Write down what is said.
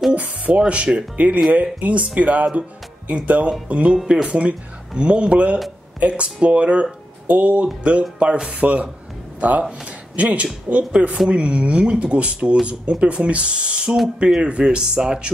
O Forcher, ele é inspirado então no perfume Montblanc Explorer Eau de Parfum, tá? Gente, um perfume muito gostoso, um perfume super versátil.